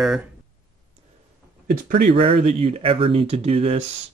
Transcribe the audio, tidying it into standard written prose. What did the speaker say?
It's pretty rare that you'd ever need to do this.